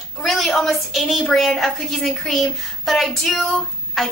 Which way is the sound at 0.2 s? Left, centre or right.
Centre.